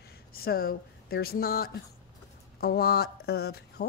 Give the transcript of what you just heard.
So there's not a lot of,